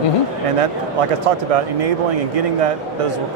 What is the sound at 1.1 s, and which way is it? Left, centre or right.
A man's voice, right.